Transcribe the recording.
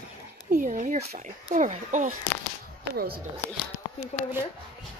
Yeah, you're fine. All right. Oh, the Rosie Dozy. Can you come over there?